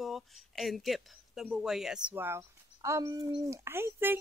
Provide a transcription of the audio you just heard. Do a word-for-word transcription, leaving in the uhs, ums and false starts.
And give them away as well. Um, I think.